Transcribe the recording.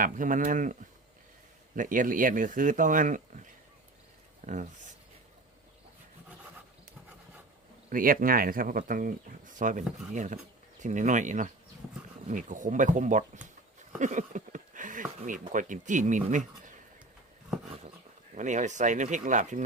บคือมันนั้น ละเอียดละเอียดก็คือต้องอัน ละเอียดง่ายนะครับ เขาก็ต้องซอยเป๋นอย่างนี้นะครับ ชิ้นน้อยๆ เนาะ มีดก็คมไปคมบอด มีดบ่ค่อยกิ๋นจี้นมีดนี่ วันนี้เฮาใส่น้ำพริกลาบทีม